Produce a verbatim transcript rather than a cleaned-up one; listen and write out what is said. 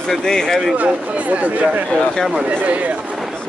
They having photograph or cameras.